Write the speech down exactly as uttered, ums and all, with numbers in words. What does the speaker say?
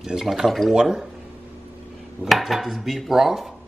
There's my cup of water. We're gonna take this beef broth.